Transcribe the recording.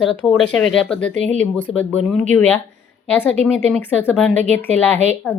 जरा थोड्याशा वेगळ्या पद्धतीने हे लिंबू सरबत बनवून घेऊया. यासाठी मी ते मिक्सरचं भांडं घेतलेलं आहे.